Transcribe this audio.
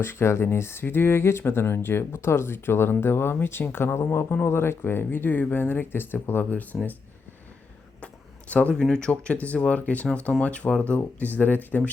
Hoş geldiniz. Videoya geçmeden önce bu tarz videoların devamı için kanalıma abone olarak ve videoyu beğenerek destek olabilirsiniz. Salı günü çokça dizi var. Geçen hafta maç vardı. Dizileri etkilemiş.